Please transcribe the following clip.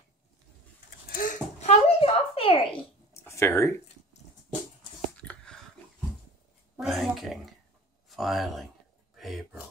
How do we draw a fairy? A fairy? Banking, filing, paper.